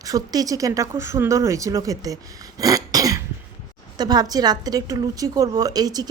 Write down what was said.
সত্যিই চিকেনটা খুব সুন্দর হয়েছিল খেতে। তো ভাবছি রাত্রে একটু লুচি করব এই চিকেন।